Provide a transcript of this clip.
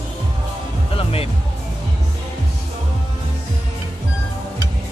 Rất là mềm.